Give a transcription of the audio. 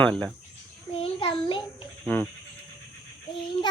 അല്ല. മീൻ തമ്മി. ഉം. മീൻ.